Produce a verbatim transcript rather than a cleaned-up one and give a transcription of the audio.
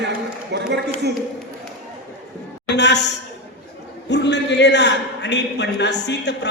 बरोबर की चूक? पन्नास पूर्ण केलेला आणि पन्नासीत.